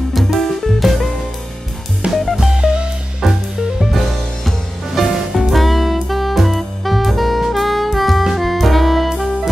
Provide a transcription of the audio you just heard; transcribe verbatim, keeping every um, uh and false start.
(no speech)